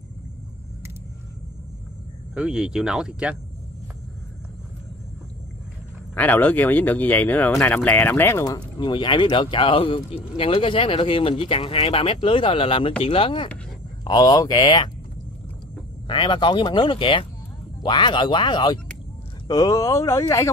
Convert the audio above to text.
Thứ gì chịu nổi thiệt chứ. Hai đầu lưới kia mà dính được như vậy nữa rồi bữa nay đầm lè đầm lét luôn á. Nhưng mà ai biết được, trời ơi, ngăn lưới cái sáng này đôi khi mình chỉ cần 2-3 mét lưới thôi là làm nên chuyện lớn á. Ồ kìa. 2-3 con với mặt nước nữa kìa. Quá rồi, quá rồi. Ừ, đấy đây không.